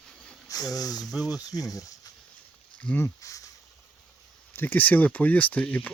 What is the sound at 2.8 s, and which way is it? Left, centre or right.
Speech, centre.